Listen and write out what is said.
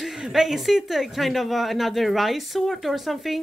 But is it kind of another rice sort or something?